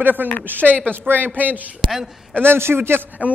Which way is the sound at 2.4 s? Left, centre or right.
Right.